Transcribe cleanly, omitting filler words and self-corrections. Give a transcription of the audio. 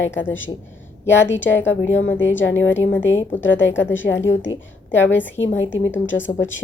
एकादशी. या आधीच्या एका व्हिडिओमध्ये जानेवारीमध्ये पुत्रदा एकादशी आली होती, त्यावेळेस ही माहिती मी तुमच्यासोबत.